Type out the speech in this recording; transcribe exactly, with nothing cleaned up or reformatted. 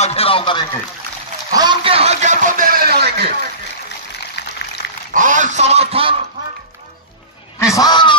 घेराव करेंगे, हम उनके यहाँ ज्ञापन देने जाएंगे। आज समर्थन किसान।